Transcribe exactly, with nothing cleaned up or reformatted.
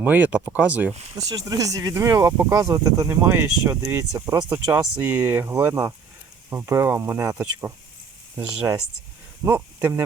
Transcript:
Мию та показую. Ну що ж, друзі, відмив, а показувати то немає що. Дивіться, просто час і глина вбила монеточку. Жесть. Ну, тим не